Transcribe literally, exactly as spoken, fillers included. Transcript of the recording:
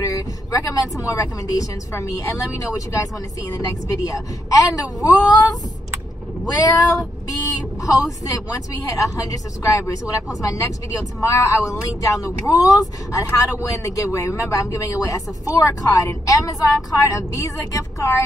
Recommend some more recommendations for me, and let me know what you guys want to see in the next video. And the rules will be posted once we hit a hundred subscribers. So when I post my next video tomorrow, I will link down the rules on how to win the giveaway. Remember, I'm giving away a Sephora card, an Amazon card, a Visa gift card.